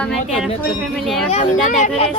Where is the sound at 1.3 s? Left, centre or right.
Left.